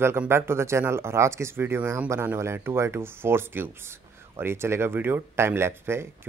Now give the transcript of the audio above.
Welcome back to the channel. और आज की इस वीडियो में हम बनाने वाले हैं 2x2 force cubes और ये चलेगा video time lapse पे।